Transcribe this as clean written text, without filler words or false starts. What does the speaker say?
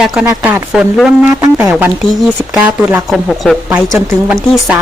ยากรณ์อากาศฝนล่วงหน้าตั้งแต่วันที่ 29 ตุลาคม 66 ไปจนถึงวันที่